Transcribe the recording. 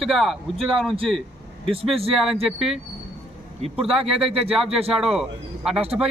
పూర్తిగా ఉద్యోగాల నుంచి డిస్మిస్ చేయాలని చెప్పి, ఇప్పుడు దాకా ఏదైతే జాబ్ చేశాడో ఆ నష్టపరి.